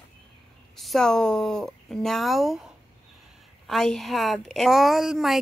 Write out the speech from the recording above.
So now I have all my